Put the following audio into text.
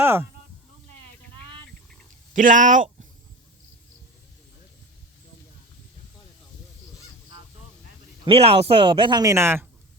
อ กินเหล้า มีเหล้าเสิร์ฟได้ทางนี้นะ